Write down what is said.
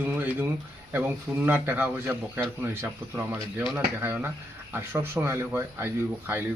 দিমু, এই দিমু, এবং পুরনা টাকা পয়সা বকেয়ার কোনো হিসাবপত্র আমার দেও না, দেখায়ও না। আর সব সময় হলে কয় আজ হইব, খাইলে।